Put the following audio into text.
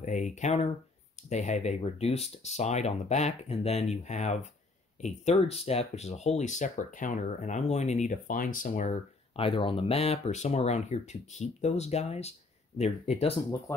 A counter, they have a reduced side on the back, and then you have a third step, which is a wholly separate counter, and I'm going to need to find somewhere either on the map or somewhere around here to keep those guys. There, it doesn't look like